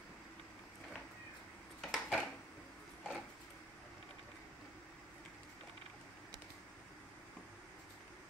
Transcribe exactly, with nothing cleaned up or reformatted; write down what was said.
(no speech)